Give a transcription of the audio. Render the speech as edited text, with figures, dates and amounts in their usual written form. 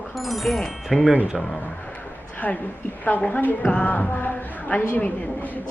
하는 게 생명이잖아. 잘 있다고 하니까 안심이 되네.